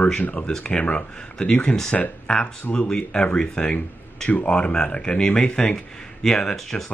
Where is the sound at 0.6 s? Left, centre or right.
Left.